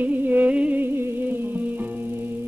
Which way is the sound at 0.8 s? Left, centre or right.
Right.